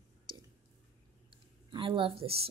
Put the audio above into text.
I love this.